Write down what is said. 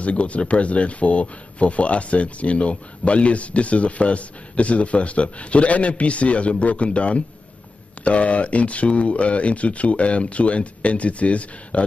It go to the president for assent, you know. But at least this is the first step. So the NNPC has been broken down into two entities.